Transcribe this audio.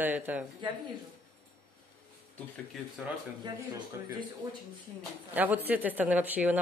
Это. Я вижу. Тут такие царапины, Я вижу, что капец. Здесь очень сильные. А вот с этой стороны вообще.